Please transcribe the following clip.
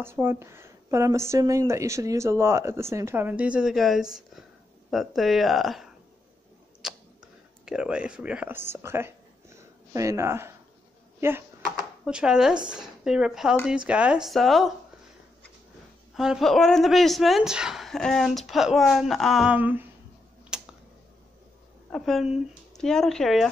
One, but I'm assuming that you should use a lot at the same time. And these are the guys that they get away from your house. Okay. I mean, yeah, we'll try this. They repel these guys, so I'm gonna put one in the basement and put one up in the attic area.